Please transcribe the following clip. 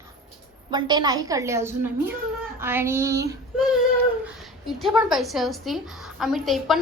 पण ते नाही काढले अजून आम्ही. आणि इथे पण पैसे असतील, आम्ही ते पण.